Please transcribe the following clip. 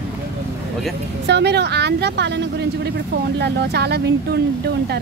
Okay. So మీరు ఆంధ్ర పాలన గురించి కూడా ఇప్పుడు ఫోన్లలో చాలా వింటుంటూ ఉంటారు.